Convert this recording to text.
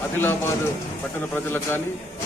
ఆదిలాబాద్ పట్టణ ప్రజలకు కానీ,